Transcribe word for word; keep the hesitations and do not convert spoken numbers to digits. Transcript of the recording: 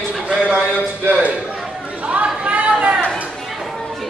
The man I am today.